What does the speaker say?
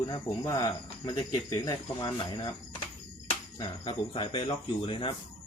นะครับผมว่ามันจะเก็บเสียงได้ประมาณไหนนะครับ ครับผมใส่ไปล็อกอยู่เลยนะครับ